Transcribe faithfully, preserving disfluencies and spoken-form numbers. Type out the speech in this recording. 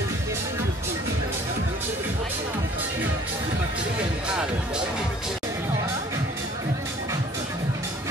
Die Batterien.